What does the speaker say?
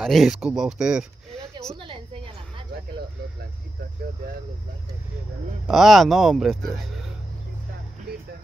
Parezco va ustedes. Yo veo que uno le enseña la marcha. Que los blanquitos, aquellos de los blancos. Ah, no, hombre. Ustedes.